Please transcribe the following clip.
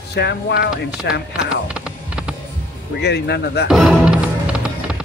ShamWow and Shampoo. We're getting none of that.